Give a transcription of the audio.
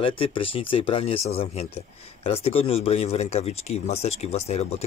Toalety, prysznice i pralnie są zamknięte. Raz w tygodniu uzbrojeni w rękawiczki i w maseczki własnej roboty.